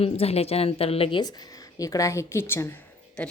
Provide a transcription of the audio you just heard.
झाल्याच्या नंतर लगेच इकडं आहे किचन. तर.